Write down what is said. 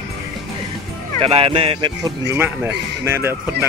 Čơđai anai, anai phŭn ñu mă anai. Anai lĕ phŭn.